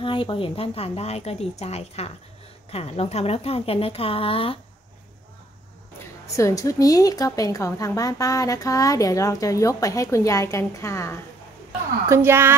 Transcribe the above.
ให้พอเห็นท่านทานได้ก็ดีใจค่ะ ค่ะ ลองทำรับทานกันนะคะ ส่วนชุดนี้ก็เป็นของทางบ้านป้านะคะ เดี๋ยวเราจะยกไปให้คุณยายกันค่ะ คุณยา